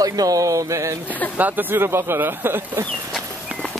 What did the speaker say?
Like, no, man, not the Surah Baqarah.